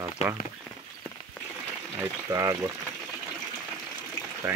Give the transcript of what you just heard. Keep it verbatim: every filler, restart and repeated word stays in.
As árvores. Aí, pessoal, a água tá.